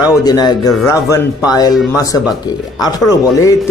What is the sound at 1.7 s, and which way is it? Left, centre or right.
Speech, centre.